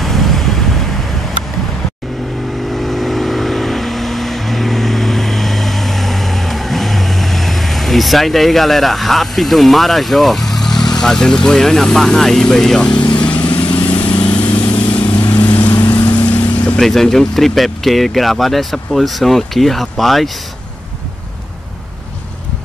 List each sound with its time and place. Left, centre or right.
0.0 s vehicle: centre
2.7 s vehicle: centre
13.5 s vehicle: left
16.3 s vehicle: left
16.8 s speech: centre